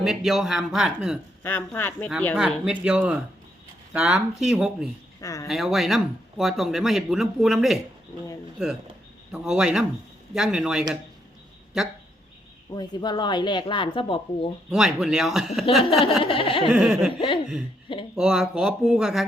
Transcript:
เม็ดเดียวห้ามพลาดเนอะ ห้ามพลาดเม็ด ห้าม เดียวนี่ พลาดเม็ดเดียวเออ346นี่ ค่ะ ให้เอาไว้นำเพราะว่าต้องได้มาเฮ็ดบุญนำปู่นำเด้ แม่น เออ ต้องเอาไว้นำอย่างน้อยๆก็จัก โอ้ยสิบ่ร้อยแลกล้านซะบ่ปู่ ห้วยพุ่นแล้ว เพราะว่าขอปู่คักๆ